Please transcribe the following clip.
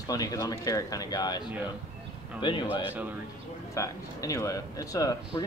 Funny because I'm a carrot kind of guy. So. Yeah. But anyway, celery. Facts. Anyway, it's we're